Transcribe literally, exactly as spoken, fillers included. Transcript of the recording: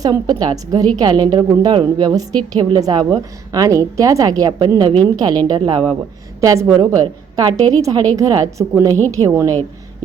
संपताच घरी कॅलेंडर गुंडाळून व्यवस्थित ठेवलं जावं आणि त्या जागी आपण नवीन कॅलेंडर लावावं. त्याचबरोबर काटेरी झाडे घरात चुकूनही ठेवू नयेत.